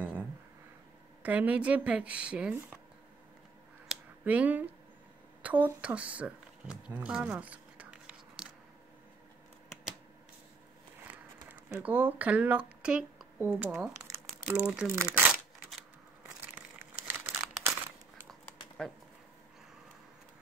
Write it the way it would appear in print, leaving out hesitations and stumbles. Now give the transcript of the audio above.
데미지 백신, 윙 토터스가 나왔습니다. 그리고 갤럭틱 오버 로드입니다.